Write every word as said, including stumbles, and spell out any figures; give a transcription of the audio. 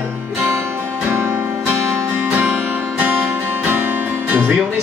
'Cause the only